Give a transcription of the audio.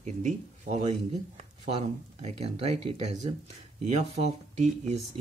In the following form. I can write it as f of t is.